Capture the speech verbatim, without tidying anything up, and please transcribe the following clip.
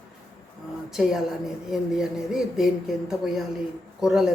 చేయాలనేది ఏంది అనేది, దేనికి ఎంత పోయాలి, కొర్రలు.